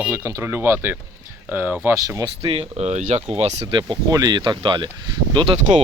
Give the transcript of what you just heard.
Могли контролювати ваші мости, як у вас іде по колії і так далі. Додатково.